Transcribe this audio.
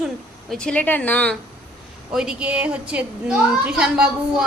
ওই ছেলেটা না, ওইদিকে হচ্ছে তৃষানবাবু।